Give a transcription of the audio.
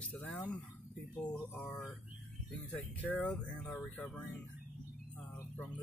To them, people are being taken care of and are recovering from.